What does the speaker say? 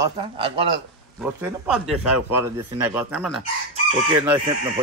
Agora, você não pode deixar eu fora desse negócio, né, mané? Porque nós sempre não foi.